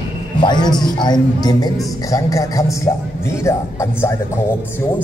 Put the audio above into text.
Weil sich ein demenzkranker Kanzler weder an seine Korruption.